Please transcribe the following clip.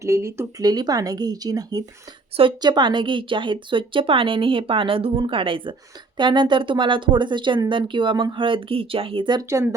तुटलेली पानं घ्यायची नाहीत, स्वच्छ पानं घ्यायची आहेत. स्वच्छ पाण्याने हे पानं धुवून काढायचं. त्यानंतर तुम्हाला थोडंसं चंदन किंवा मग हळद घ्यायची आहे. जर चंदन